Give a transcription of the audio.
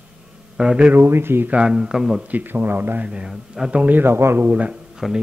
เราได้รู้วิธีการกำหนดจิตของเราได้แล้วตรงนี้เราก็รู้แล้วคราวนี้